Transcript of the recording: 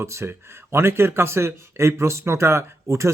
হচ্ছে। অনেকের কাছে এই প্রশ্নটা উঠে।